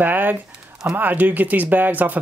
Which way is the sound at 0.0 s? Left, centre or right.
Right.